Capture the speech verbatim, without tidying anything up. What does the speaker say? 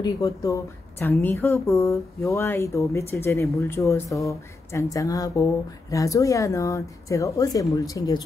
그리고 또 장미 허브 요 아이도 며칠 전에 물 주어서 짱짱하고, 라조야는 제가 어제 물 챙겨주.